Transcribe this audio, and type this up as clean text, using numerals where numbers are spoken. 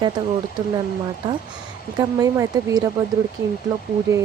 అయితే కొడుతుండనమాట. ఇంకా మేమైతే వీరభద్రుడికి ఇంట్లో పూజ.